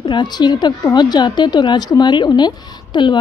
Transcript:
प्राचीर तक पहुंच जाते तो राजकुमारी उन्हें तलवार।